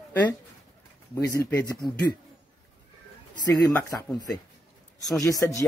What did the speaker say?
1, Brezil pèdi pou 2. Se remak sa pou n fè. Sonje 7 G.